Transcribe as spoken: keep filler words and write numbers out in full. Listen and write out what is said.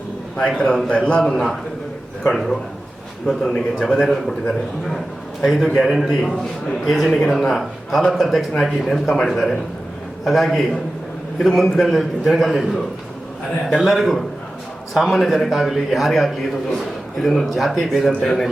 ನಾಯಕರಾದಂಥ ಎಲ್ಲ ನನ್ನ ಮುಖಂಡರು ಇವತ್ತು ನನಗೆ ಜವಾಬ್ದಾರಿಯನ್ನು ಕೊಟ್ಟಿದ್ದಾರೆ. ಐದು ಗ್ಯಾರಂಟಿ ಯೋಜನೆಗೆ ನನ್ನ ತಾಲೂಕು ಅಧ್ಯಕ್ಷನಾಗಿ ನೇಮಕ ಮಾಡಿದ್ದಾರೆ. ಹಾಗಾಗಿ ಇದು ಮುಂದಿನ ದಿನಗಳಲ್ಲಿ ಎಲ್ಲರಿಗೂ, ಸಾಮಾನ್ಯ ಜನಕ್ಕಾಗಲಿ, ಯಾರೇ ಆಗಲಿ, ಇದು ಇದನ್ನು ಜಾತಿ ಭೇದ ಅಂತ ಏನಿಲ್ಲ.